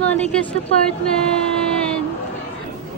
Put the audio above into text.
Monica's apartment!